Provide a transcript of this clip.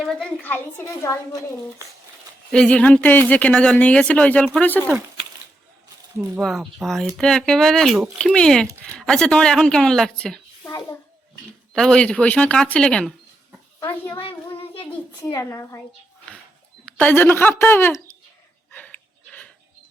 বোতল খালি ছিল, জল ভরে এনেছি। এই যেখান থেকে এই যে কেনা জল নিয়ে গেছিল, ওই জল ভরেছো তো? বাবা, এ তো একেবারে লক্ষ্মী মেয়ে। আচ্ছা, তোমার এখন কেমন লাগছে? ভালো। তা ওই ওই সময় কাঁদছিলে কেন? ওই সময় বুনুকে দিচ্ছিল না ভাই। তাই জন্য কাঁদতে হবে?